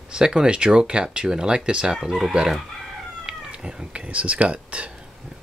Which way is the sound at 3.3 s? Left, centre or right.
Centre.